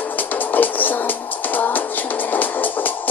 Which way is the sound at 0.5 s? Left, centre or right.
Left.